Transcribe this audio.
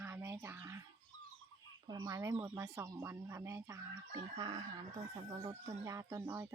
แม่จ๋า ผลไม้ไม่หมดมา2 วันค่ะแม่จ๋าเป็นค่าอาหารต้นสับปะรดต้นหญ้าต้นอ้อย